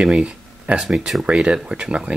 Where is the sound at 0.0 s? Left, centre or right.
Centre.